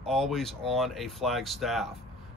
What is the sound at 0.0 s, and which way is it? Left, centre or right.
Speech, centre.